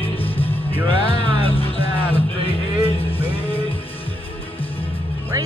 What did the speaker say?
Your eyes without a face.